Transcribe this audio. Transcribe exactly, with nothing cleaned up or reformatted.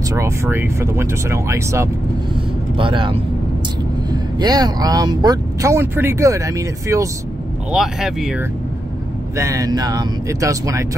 Are all free for the winter so they don't ice up. But um, yeah, um, we're towing pretty good. I mean, it feels a lot heavier than um, it does when I tow.